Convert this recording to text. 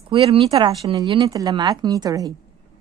Square meter عشان ال unit اللي معاك متر اهي.